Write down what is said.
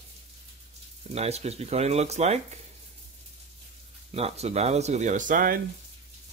Nice crispy coating looks like. Not so bad. Let's look at the other side.